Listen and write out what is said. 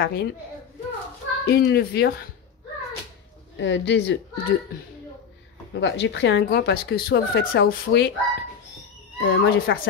Farine, une levure, des œufs, deux. J'ai pris un gant parce que soit vous faites ça au fouet, moi je vais faire ça.